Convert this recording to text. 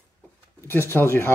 It just tells you how